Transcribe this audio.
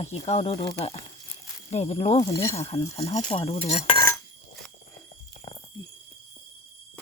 ขี้เก่าดูๆก็ได้เป็นโลคนนี้ค่ะคันเฮาพอดูๆ